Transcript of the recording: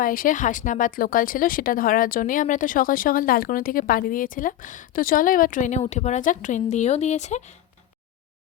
22-এ Hasnabad local ছিল, সেটা ধরার জন্যই আমরা তো সকাল সকাল ডানকুনি থেকে পাড়ি দিয়েছিলাম। তো চলো এবার ট্রেনে উঠে পড়া যাক। ট্রেন দিয়েও দিয়েছে।